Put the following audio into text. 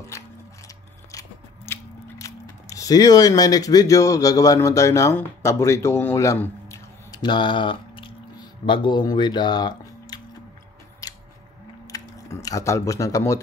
See you in my next video. Gagawa naman tayo ng paborito kong ulam na bagoong with talbos ng kamote.